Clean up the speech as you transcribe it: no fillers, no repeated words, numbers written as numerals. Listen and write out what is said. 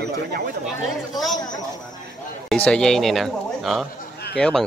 Sợi dây này nè, đó, kéo bằng.